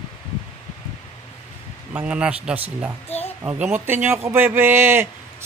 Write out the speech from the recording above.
Mga nurse daw sila. O, gamutin niyo ako, bebe.